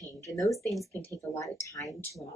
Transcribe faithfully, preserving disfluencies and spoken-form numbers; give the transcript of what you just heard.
Change. And those things can take a lot of time to